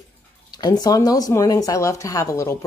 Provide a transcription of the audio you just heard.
And so on those mornings, I love to have a little